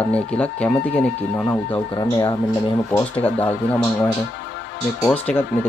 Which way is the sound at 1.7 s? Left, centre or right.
Centre.